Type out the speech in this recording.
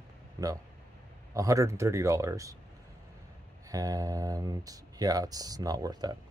No, $130. And yeah, it's not worth that.